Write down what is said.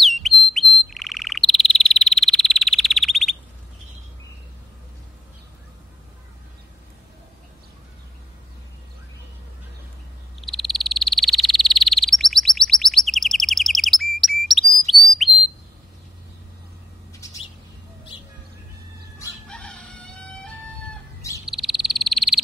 (no speech)